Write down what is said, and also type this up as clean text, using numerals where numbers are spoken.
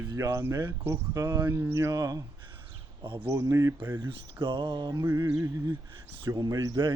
В'яне кохання, а вони пелюстками сьомий день.